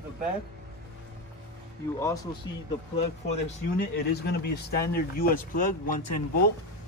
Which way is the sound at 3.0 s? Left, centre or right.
Left.